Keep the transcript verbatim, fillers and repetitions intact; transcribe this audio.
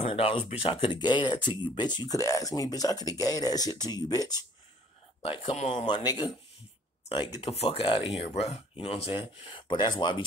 hundred dollars, bitch. I coulda gave that to you, bitch. You coulda asked me, bitch. I coulda gave that shit to you, bitch. Like, come on, my nigga. Like, get the fuck outta here, bruh. You know what I'm saying? But that's why I be